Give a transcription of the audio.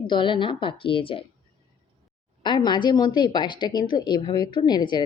দলা না পাকিয়ে যায়। আর মাঝে মধ্যে এই পায়েসটা কিন্তু এভাবে একটু নেড়ে চেড়ে।